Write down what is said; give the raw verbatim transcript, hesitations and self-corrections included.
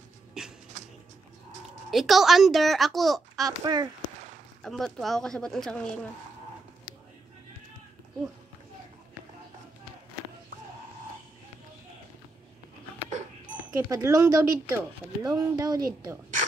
Ikaw under, ako upper. Ambot, wow, kasabot ang sakang yangan. Uh. Okay, padulong daw dito. Padulong daw dito.